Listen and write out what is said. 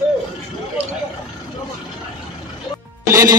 లేని.